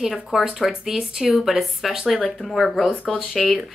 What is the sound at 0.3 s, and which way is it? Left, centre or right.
A woman's voice, centre.